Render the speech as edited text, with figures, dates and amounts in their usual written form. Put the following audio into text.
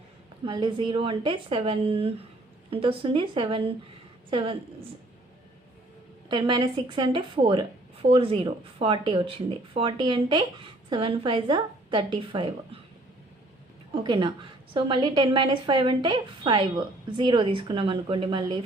మళ్ళీ జీరో అంటే సెవెన్ ఎంత వస్తుంది? Seven seven, 10 minus 6 అంటే four, four zero, 40 వచ్చింది. 40 అంటే 7 5 35, ఓకేనా? సో మళ్ళీ 10 మైనస్ 5 అంటే ఫైవ్, జీరో తీసుకున్నాం అనుకోండి మళ్ళీ.